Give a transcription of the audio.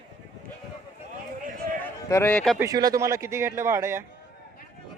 तर एका पिशवीला तुम्हाला किती घेतलं भाडं या?